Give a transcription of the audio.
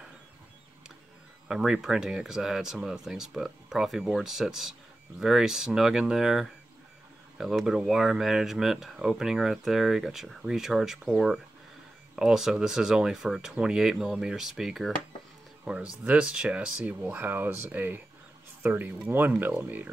I'm reprinting it because I had some other things, but Proffieboard sits very snug in there. Got a little bit of wire management opening right there. You got your recharge port. Also, this is only for a 28mm speaker, whereas this chassis will house a 31mm.